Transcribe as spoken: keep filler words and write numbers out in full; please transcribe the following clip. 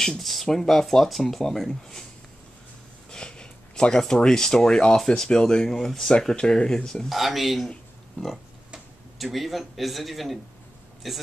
Should swing by Flotsam Plumbing. It's like a three-story office building with secretaries and. I mean, No. Do we even? Is it even? Is